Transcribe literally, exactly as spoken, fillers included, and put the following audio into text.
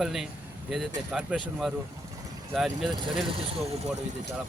ఏదైతే కార్పొరేషన్ వారు దాని మీద చర్యలు తీసుకోకపోవడం ఇది చాలా.